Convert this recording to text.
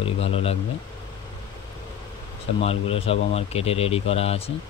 ভালো লাগবে। সব মালগুলো সব আমার কেটে রেডি করা আছে।